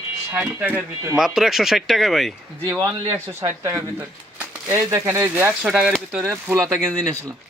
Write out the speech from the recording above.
60 টাকার ভিতরে। মাত্র 160 টাকা ভাই। জি, অনলি 160 টাকার ভিতরে। এই দেখেন, এই যে 100 টাকার ভিতরে ফুলাতা গেঞ্জি নিয়ে আসলাম।